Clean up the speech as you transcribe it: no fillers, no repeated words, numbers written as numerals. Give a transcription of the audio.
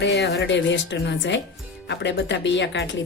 હરડે waste ન જાય. આપણે બધા બિયા કાઢી.